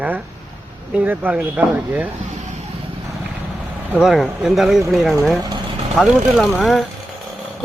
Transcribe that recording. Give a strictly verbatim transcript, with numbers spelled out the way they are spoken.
நீங்களே பாருங்கள் இந்த பேனருக்கு. இதை பாருங்கள், எந்த அளவுக்கு இது பண்ணிக்கிறாங்கன்னு. அது மட்டும் இல்லாமல்.